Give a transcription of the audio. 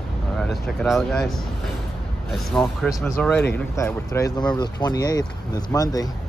All right, let's check it out, guys. I smell Christmas already. Look at that. Today's November the 28th, and it's Monday.